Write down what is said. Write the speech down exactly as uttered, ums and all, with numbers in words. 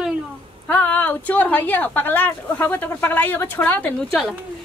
हां उ चोर है, पगला हबे तो ओकर पगलाई अब छोड़ा ते नु चल।